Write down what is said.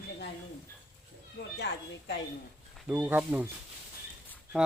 ยังไงนู่น รถยาอยู่ไกลๆ นู่น ดูครับนู่น